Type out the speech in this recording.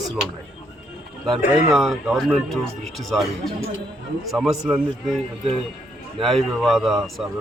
ఉన్నాయి. దానిపైన గవర్నమెంట్ దృష్టి సారించి సమస్యలన్నింటినీ, అంటే న్యాయ వివాద